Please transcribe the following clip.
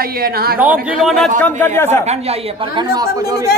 9 kilo अनाज कम कर दिया सर। प्रखंड जाइए, प्रखंड में आपको जो भी।